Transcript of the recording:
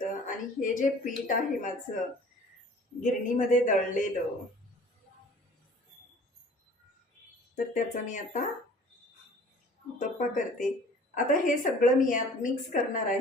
आणि हे जे पीठ आहे माझं गिरणीमध्ये दळलेलं, तर त्याचा मी आता उत्तप्पा करते. आता हे सगळं मी यात मिक्स करणार आहे.